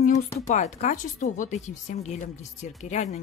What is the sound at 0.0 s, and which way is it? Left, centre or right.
Speech, left.